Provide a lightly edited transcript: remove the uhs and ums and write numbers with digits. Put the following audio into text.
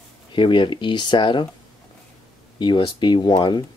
Here we have eSATA, USB 1.